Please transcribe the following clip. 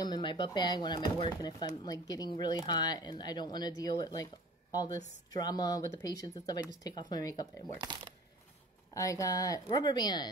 In my butt bag when I'm at work, and if I'm like getting really hot and I don't want to deal with like all this drama with the patients and stuff, I just take off my makeup at work. I got rubber bands.